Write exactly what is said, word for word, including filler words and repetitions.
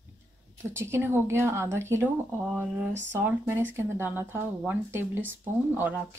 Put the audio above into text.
तो चिकन हो गया आधा किलो और सॉल्ट मैंने इसके अंदर डाला था one table spoon और आपकी।